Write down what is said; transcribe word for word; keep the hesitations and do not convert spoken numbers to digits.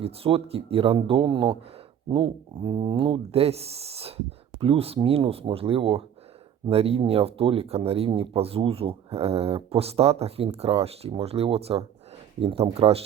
Відсотків і рандомно, ну, ну десь плюс-мінус, можливо, на рівні Автоліка, на рівні Пазузу. Е, По статах він кращий, можливо, це він там краще.